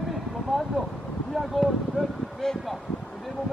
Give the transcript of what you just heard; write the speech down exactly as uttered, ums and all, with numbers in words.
Kommando, Diagon, četiri, peta. In dem Moment.